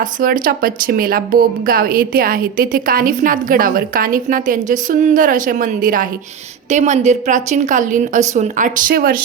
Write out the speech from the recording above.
सासवडच्या पश्चिमेला बोपगाव येथे आहे. तेथे कानिफनाथ गडावर कानिफनाथ यांचे सुंदर असे मंदिर आहे. ते मंदिर प्राचीनकालीन असून 800 वर्ष.